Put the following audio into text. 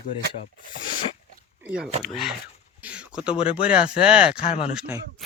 করে সব। কত বড় পড়ে আছে, খার মানুষ নাই।